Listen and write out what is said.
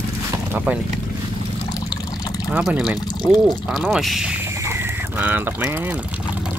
Apa ini? Apa nih, men? Thanos. Mantap, men.